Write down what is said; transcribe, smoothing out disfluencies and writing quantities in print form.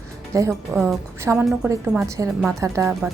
যাই হোক, খুব সামান্য করে একটু মাছের মাথাটা বা